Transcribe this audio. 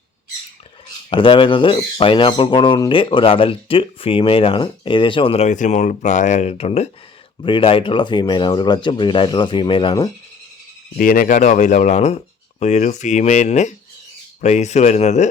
അടുത്തായി വരുന്നത് പൈനാപ്പിൾ കോണൂറിന്റെ ഒരു അഡൽറ്റ് ഫീമെയിലാണ്. ഏകദേശം 1.5 വയസ്സിന് മുകളിൽ പ്രായമായിട്ടുണ്ട്. ബ്രീഡായിട്ടുള്ള ഫീമെയിലാണ്. ഒരു ക്ലച്ച് ബ്രീഡായിട്ടുള്ള ഫീമെയിലാണ്. DNA card available ആണ്. അപ്പോൾ ഈ ഒരു ഫീമെയിലിന് പ്രൈസ് വരുന്നത്